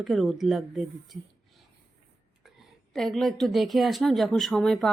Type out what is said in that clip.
রোদ লাগতে দিচ্ছে। তো এগুলো একটু দেখে আসলাম যখন সময় পাওয়া।